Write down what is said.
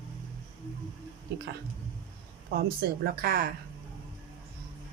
นี่ค่ะ พร้อมเสิร์ฟแล้วค่ะ